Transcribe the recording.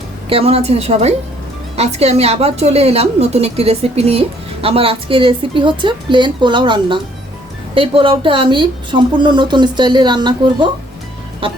কেমন আছেন সবাই? আজকে আমি আবার চলে এলাম নতুন একটি রেসিপি নিয়ে। আমার আজকের রেসিপি হচ্ছে প্লেন পোলাও রান্না। এই পোলাওটা আমি সম্পূর্ণ নতুন স্টাইলে রান্না করব।